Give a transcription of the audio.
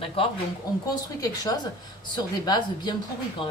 D'accord? Donc on construit quelque chose sur des bases bien pourries quand même.